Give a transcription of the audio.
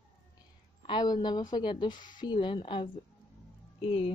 I will never forget the feeling as a.